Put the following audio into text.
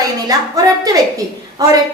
പറയുന്നില്ല. ഒരൊറ്റ വ്യക്തി.